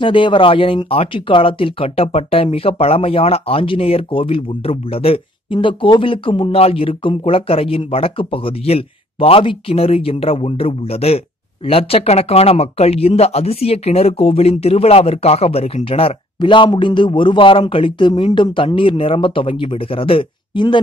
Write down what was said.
கிருஷ்ணதேவராயனின் ஆட்சி காலத்தில் கட்டப்பட்ட மிக பழமையான ஆஞ்சநேயர் கோவில் ஒன்று உள்ளது. இந்த கோவிலுக்கு முன்னால் இருக்கும் குளக்கரையின் வடக்கு பகுதியில் வாவி கிணறு என்ற ஒன்று உள்ளது. லட்சக்கணக்கான மக்கள் இந்த அதிசய கிணறு கோவிலின் திருவிழாவிற்காக வருகின்றனர். விழா முடிந்து ஒரு வாரம் கழித்து மீண்டும் தண்ணீர் நிரம்ப துவங்கி விடுகிறது. இந்த